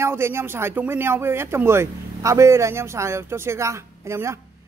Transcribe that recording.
Thì anh em xài chung với neo với S110, AB là anh em xài cho xe ga anh em nhé.